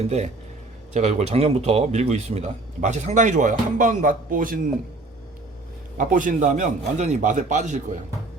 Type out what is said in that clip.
제가 이걸 작년부터 밀고 있습니다. 맛이 상당히 좋아요. 한번 맛보신다면 완전히 맛에 빠지실 거예요.